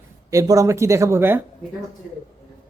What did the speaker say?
এরপর আমরা কি দেখাবো ভাইয়া? এটা হচ্ছে।